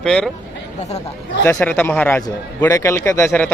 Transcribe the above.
పేరు దశరథ మహారాజు. గుడెకల్క దశరథ.